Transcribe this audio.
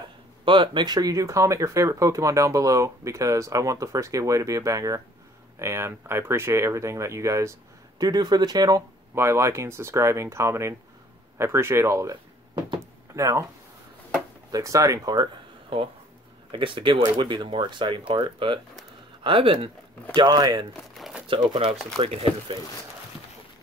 But make sure you do comment your favorite Pokemon down below, because I want the first giveaway to be a banger. And I appreciate everything that you guys do for the channel by liking, subscribing, commenting. I appreciate all of it. Now, the exciting part, well, I guess the giveaway would be the more exciting part, but I've been dying to open up some freaking Hidden Fates.